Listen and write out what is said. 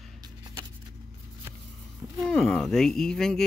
Oh, they even gave